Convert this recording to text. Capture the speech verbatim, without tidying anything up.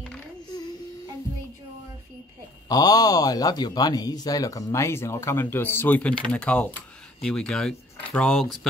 And we draw a few pictures. Oh, I love your bunnies. They look amazing. I'll come and do a swoop in for Nicole. Here we go. Frogs,